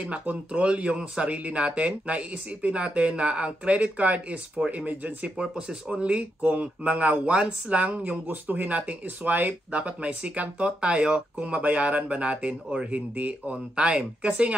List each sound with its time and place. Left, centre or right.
0.0 s speech: right
5.4 s speech: centre